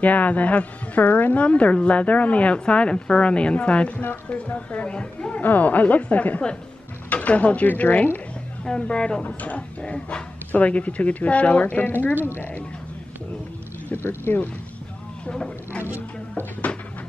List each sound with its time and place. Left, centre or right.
0.0 s a woman's voice: left
5.4 s speech: left
8.6 s speech: left
9.2 s a woman's voice: left
13.9 s speech: left